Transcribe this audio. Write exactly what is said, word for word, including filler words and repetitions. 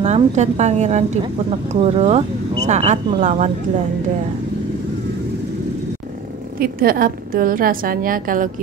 enam dan Pangeran Diponegoro saat melawan Belanda. Tidak afdol rasanya kalau.